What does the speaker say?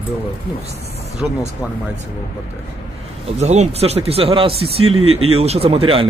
Било, ну, жодного скла немає цілого в квартирі. Загалом все ж таки все гаразд, всі цілі і лише це матеріальне.